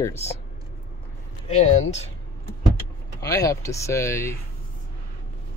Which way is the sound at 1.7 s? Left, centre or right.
Left.